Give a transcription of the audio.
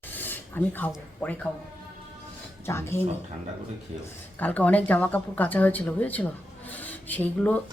আমি খাবো, পরে খাবো, চা খেয়ে নি। ঠান্ডা করে খেয়েও। কালকে অনেক জামা কাপড় কাচা হয়েছিল, বুঝেছিল, সেইগুলো।